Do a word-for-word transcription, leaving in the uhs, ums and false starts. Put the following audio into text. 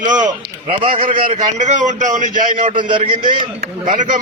లో ప్రభాకర్ గారికి అండగా ఉంటామని జాయిన్ అవడం జరిగింది. కనుక.